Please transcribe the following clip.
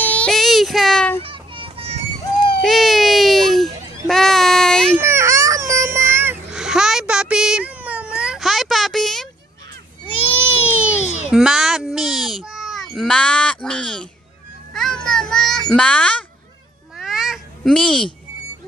Hey, hija. Hey. Bye. Hi, papi. Hi, papi. Mami. Mami. Ma. Mi.